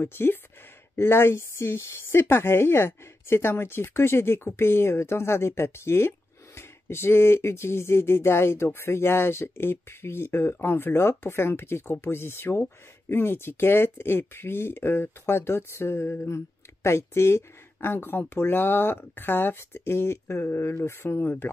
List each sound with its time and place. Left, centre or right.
0.0 s speech: left